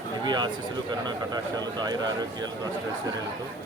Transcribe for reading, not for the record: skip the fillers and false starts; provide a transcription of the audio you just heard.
దివ్య ఆశీస్సులు, కరుణా కటాక్షాలతో, ఆయుర ఆరోగ్యాలతో, అష్టైశ్వర్యాలతో.